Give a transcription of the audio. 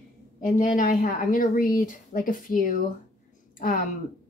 And then I'm going to read like a few.